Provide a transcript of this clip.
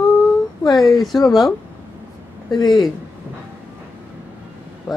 喂，小琳琳呢邊。